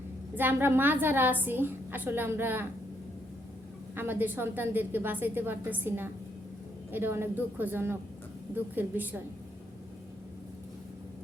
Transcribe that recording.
যে আমরা মা যারা আছি, আসলে আমরা আমাদের সন্তানদেরকে বাঁচাইতে পারতেছি না। এটা অনেক দুঃখজনক, দুঃখের বিষয়।